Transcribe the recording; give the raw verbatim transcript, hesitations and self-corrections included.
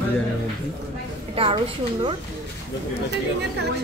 ডিজাইনের মধ্যে। এটা আরো সুন্দর।